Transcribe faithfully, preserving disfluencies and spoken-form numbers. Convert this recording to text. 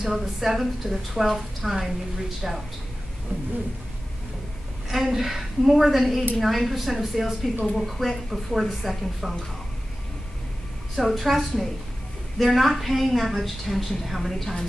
Until the seventh to the twelfth time you've reached out. And more than eighty-nine percent of salespeople will quit before the second phone call. So trust me, they're not paying that much attention to how many times.